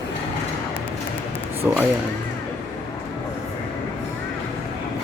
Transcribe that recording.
So, ayan.